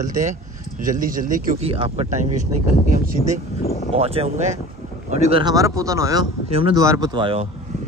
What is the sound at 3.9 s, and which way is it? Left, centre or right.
Speech, centre.